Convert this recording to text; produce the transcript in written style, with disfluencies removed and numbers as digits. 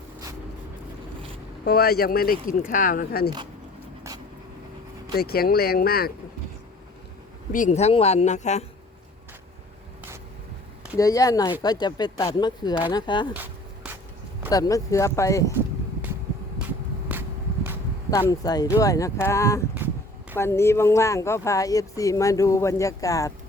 เพราะว่ายังไม่ได้กินข้าวนะคะนี่ แต่แข็งแรงมาก วิ่งทั้งวันนะคะ เดี๋ยวย่าหน่อยก็จะไปตัดมะเขือนะคะ ตัดมะเขือไปตำใส่ด้วยนะคะ วันนี้ว่างๆก็พา FC มาดูบรรยากาศ